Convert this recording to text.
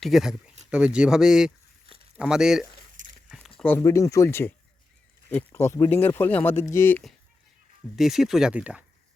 টিকে থাকবে। তবে যেভাবে আমাদের ক্রসব্রিডিং চলছে, এই ক্রসব্রিডিংয়ের ফলে আমাদের যে দেশি প্রজাতিটা